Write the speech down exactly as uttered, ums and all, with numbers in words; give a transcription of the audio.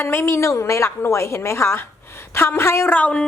มันไม่มีหนึ่งในหลักหน่วยเห็นไหมคะ ทำให้เรา